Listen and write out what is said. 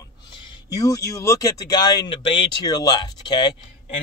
You look at the guy in the bay to your left, okay? And